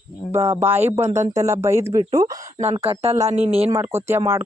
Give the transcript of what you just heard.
ಬಾಯಿಗೆ ಬಂದಂತೆಲ್ಲ ಬೈದುಬಿಟ್ಟು, ನಾನು ಕಟ್ಟಲ್ಲ, ನೀನು ಏನು ಮಾಡ್ಕೋತೀಯ ಮಾಡ್ಕೊ.